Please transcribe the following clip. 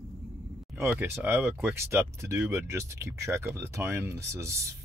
Okay, so I have a quick step to do, but just to keep track of the time, this is